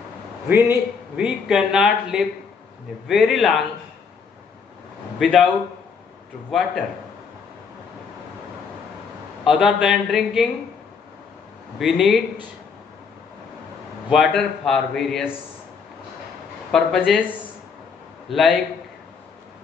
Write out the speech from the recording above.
We cannot live very long without water. Other than drinking, we need water for various purposes like